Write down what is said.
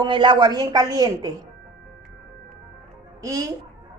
Con el agua bien caliente. Y